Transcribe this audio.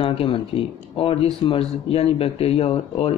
ना कि मनफी। और जिस मर्ज़ यानी बैक्टीरिया और।